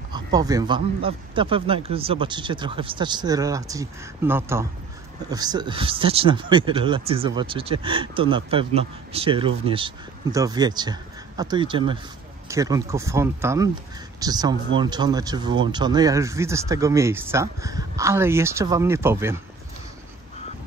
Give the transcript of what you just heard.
A powiem wam, na pewno jak zobaczycie trochę wstecz relacji, no to wstecz na moje relacje zobaczycie, to na pewno się również dowiecie. A tu idziemy w kierunku fontan, czy są włączone, czy wyłączone. Ja już widzę z tego miejsca, ale jeszcze wam nie powiem.